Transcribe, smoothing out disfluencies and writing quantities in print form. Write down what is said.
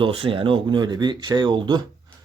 Olsun yani o gün öyle bir şey oldu.